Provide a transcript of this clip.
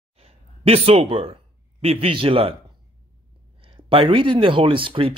Be sober, be vigilant. By reading the Holy Scripture,